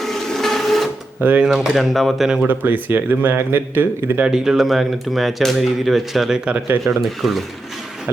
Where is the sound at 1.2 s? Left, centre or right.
Right.